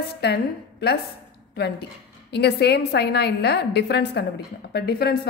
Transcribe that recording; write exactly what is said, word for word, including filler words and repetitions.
Ten plus twenty. இங்கே same சைனாக இல்லை, difference கண்டுபிடிக்கணும். அப்போ டிஃப்ரென்ஸ்.